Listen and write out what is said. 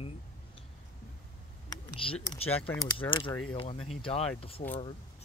Jack Benny was very, very ill, and then he died before.